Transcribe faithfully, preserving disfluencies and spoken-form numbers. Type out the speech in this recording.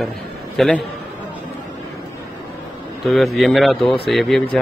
चलें। तो ये मेरा दोस्त है, ये भी अभी।